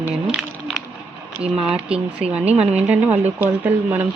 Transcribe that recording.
నేను ఈ మార్కింగ్స్ ఇవన్నీ మనం ఏంటంటే వాళ్ళు కొలతలు మనం.